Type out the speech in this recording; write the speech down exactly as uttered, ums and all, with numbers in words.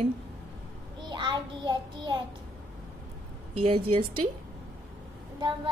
E I D H T H. E I G S T. Double.